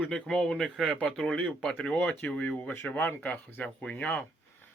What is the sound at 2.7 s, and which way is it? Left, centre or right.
Speech, left.